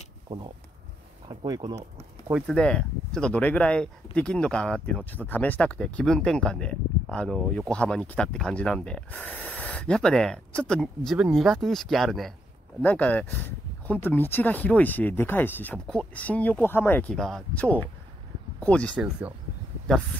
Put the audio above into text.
この、かっこいいこいつで、ちょっとどれぐらいできんのかなっていうのをちょっと試したくて、気分転換で、横浜に来たって感じなんで。やっぱね、ちょっと自分苦手意識あるね。なんか、ほんと道が広いし、でかいし、しかも新横浜駅が超工事してるんですよ。だから。